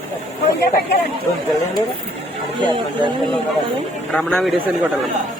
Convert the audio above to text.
Ramana videos అని కొట్టాలమ్మా.